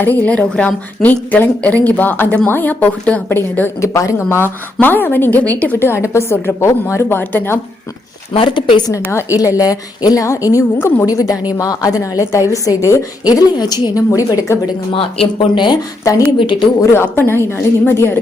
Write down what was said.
இல்ல ரகுராம், நீ இறங்கி வா, அந்த மாயா போகட்டும் அப்படின்னது. இங்க பாருங்கம்மா, மாயாவை நீங்க வீட்டை விட்டு அனுப்ப சொல்றப்போ மறு வார்த்தைனா மறுத்து பேசினா இல்ல இல்ல எல்லாம் இனி உங்க முடிவு தானேமா, அதனால தயவு செய்து எதுலையாச்சும் என்ன முடிவெடுக்க விடுங்கம்மா. என் பொண்ணை தனியை விட்டுட்டு ஒரு அப்பனா என்னால நிம்மதியா